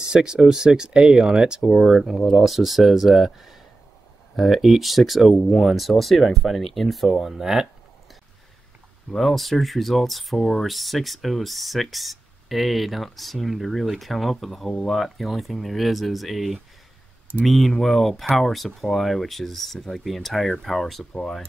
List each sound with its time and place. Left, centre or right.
0.0 s speech: centre
1.6 s speech: centre
9.1 s speech: centre